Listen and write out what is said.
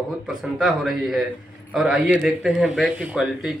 बहुत प्रसन्नता हो रही है। और आइए देखते हैं बैग की क्वालिटी।